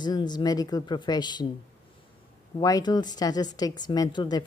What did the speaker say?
Medical profession. Vital statistics, mental.